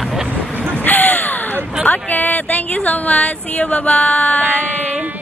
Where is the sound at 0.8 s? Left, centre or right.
Left.